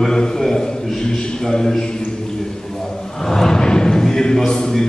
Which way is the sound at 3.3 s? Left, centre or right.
Centre.